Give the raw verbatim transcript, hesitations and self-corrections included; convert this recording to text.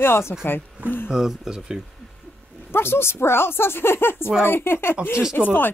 Yeah, it's okay. Um, there's a few. Brussels sprouts. That's, that's Well, very, I've just got it's fine.